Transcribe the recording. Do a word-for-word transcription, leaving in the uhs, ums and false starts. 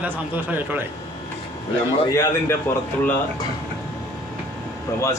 സന്തോഷമായിട്ടുള്ളേ. നമ്മളെ റിയാദിന്റെ പുറത്തുള്ള പ്രവാസി.